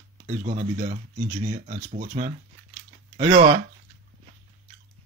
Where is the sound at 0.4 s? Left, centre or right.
Right.